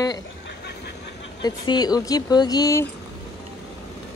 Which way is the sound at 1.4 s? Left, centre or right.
Centre.